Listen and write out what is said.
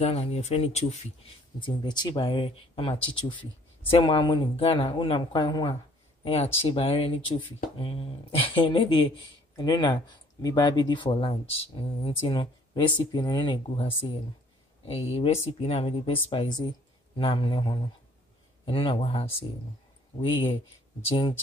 Ghana no yɛfrɛ no chofi. Nti mebɛkye bayerɛ na makye chofi. Sɛ mo ara monim Ghana, wonam kwan ho a na yɛakye bayerɛ ne chofi. Ɛno deɛ ɛno na meba abɛdi for lunch. Nti no recipe no ɛno na ɛgu ha sei no. Ɛyɛ recipe no a mede bɛ spice nam ne ho no, ɛno na ɛwɔ ha sei no. Wei yɛ ginger.